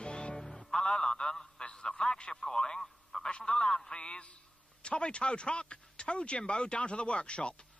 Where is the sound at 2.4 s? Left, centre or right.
Left.